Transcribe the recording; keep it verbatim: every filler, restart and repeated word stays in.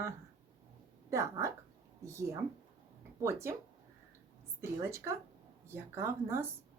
Ага. Так, є. Потім стрілочка, яка в нас